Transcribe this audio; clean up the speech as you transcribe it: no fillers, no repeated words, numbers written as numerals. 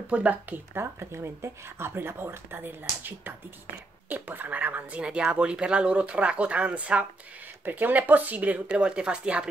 Poi bacchetta, praticamente, apre la porta della città di Tite. E poi fa una ramanzina ai diavoli per la loro tracotanza, perché non è possibile tutte le volte fa sti.